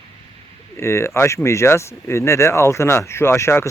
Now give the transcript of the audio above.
aşmayacağız ne de altına, şu aşağı.